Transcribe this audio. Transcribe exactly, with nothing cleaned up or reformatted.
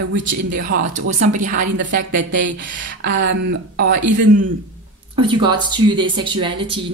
A witch in their heart, or somebody hiding the fact that they um, are even with regards to their sexuality.